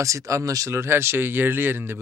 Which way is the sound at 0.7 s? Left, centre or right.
Right.